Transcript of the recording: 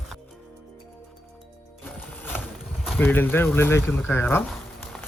വീടിന്റെ ഉള്ളിലേക്കൊന്ന് കയറാം.